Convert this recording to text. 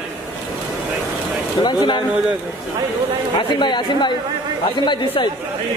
Himanshi ma'am, Asim भाई, आसिम भाई, आसिम भाई, this side.